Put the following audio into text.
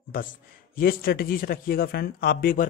बस ये स्ट्रेटजी से रखिएगा फ्रेंड, आप भी एक बार।